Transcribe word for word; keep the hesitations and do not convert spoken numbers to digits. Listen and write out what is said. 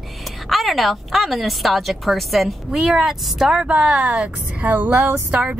I don't know. I'm a nostalgic person. We are at Starbucks. Hello, Starbucks.